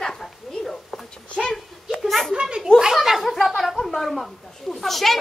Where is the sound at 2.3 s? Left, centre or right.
Right.